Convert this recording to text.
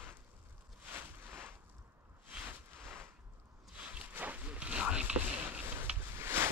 Got him.